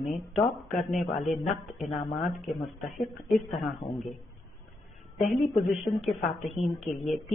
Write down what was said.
में टॉप करने वाले नकद इनामात के मुस्तहिक इस तरह होंगे। पहली पोजीशन के फातहीन के लिए।